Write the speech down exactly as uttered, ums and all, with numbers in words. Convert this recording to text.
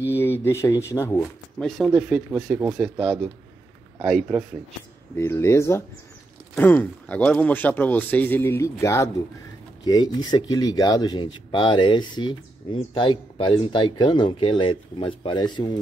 E deixa a gente na rua. Mas isso é um defeito que vai ser consertado aí pra frente, beleza? Agora eu vou mostrar pra vocês ele ligado, que é isso aqui ligado, gente, parece um Tai, parece um Taycan não, que é elétrico, mas parece um